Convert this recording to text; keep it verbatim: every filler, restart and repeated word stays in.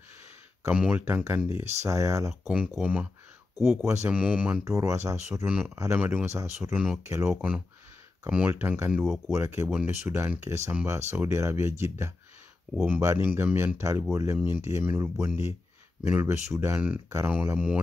Ka moolu tankandi saya la konkoma kuwo kuwo se moo mantoro a se a sotono hadamadiŋo se a sotono keloo kono, ka moolu tankandi wo kuwo la ke bondi Sudan ke samba Saudi Arabia Jidda. Wo mbaadiŋ Gambian taalibolu lem ñiŋ ti ye minnu bondi, minnu be Sudan karaŋo la moo.